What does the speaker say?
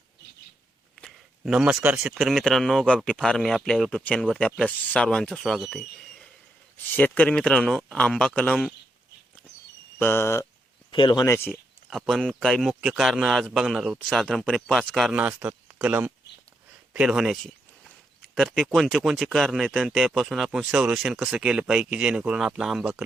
नमस्कार शेतकरी मित्रांनो, गावठी फार्म या आपल्या यूट्यूब चॅनलवरती आपल्या सर्वांचं स्वागत आहे. शेतकरी मित्रांनो, आंबा कलम फेल होण्याची आपण काही मुख्य कारणं आज बघणार आहोत. साधारणपणे 5 कारणं असतात कलम फेल होण्याची. तर ते कोणते कोणते कारणं आहेत आणि त्यापासून आपण संरक्षण कसं केलं पाहिजे की जेणेकरून आपला आंबा कलम.